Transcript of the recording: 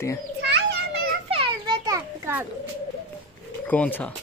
हैं। मेरा फेवरेट है। कौन सा?